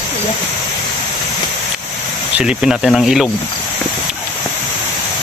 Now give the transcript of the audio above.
Silipin natin ang ilog.